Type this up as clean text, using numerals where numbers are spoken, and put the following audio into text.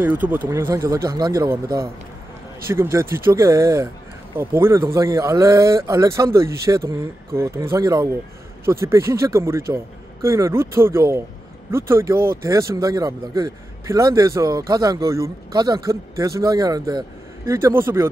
유튜브 동영상 제작자 한강기라고 합니다. 지금 제 뒤쪽에 보이는 동상이 알렉산더 2세 동상이라고, 저 뒷배 흰색 건물 있죠. 거기는 루터교 대성당이랍니다. 그 핀란드에서 가장 큰 대성당이라는데 일대 모습이.